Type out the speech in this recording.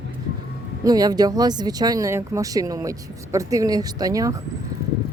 Ну, я вдяглась, звичайно, як машину мить, в спортивних штанях.